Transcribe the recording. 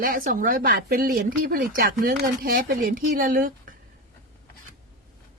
และ200 บาทเป็นเหรียญที่ผลิตจากเนื้อเงินแท้เป็นเหรียญที่ระลึก